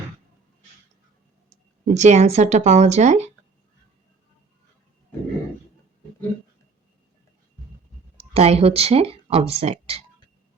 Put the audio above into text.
যে অ্যান্সারটা পাওয়া যায় তাই হচ্ছে অবজেক্ট।